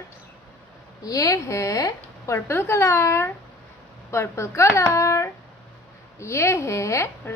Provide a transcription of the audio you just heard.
ये है purple colour, purple colour. ये है।